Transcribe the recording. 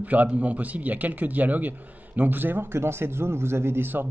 Le plus rapidement possible. Il y a quelques dialogues. Donc vous allez voir que dans cette zone, vous avez des sortes